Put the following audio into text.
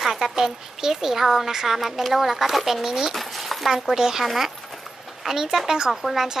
ค่ะจะเป็นพีชสีทองนะคะมัดเมโลแล้วก็จะเป็นมินิ บังกูเดทามะ อันนี้จะเป็นของคุณวันช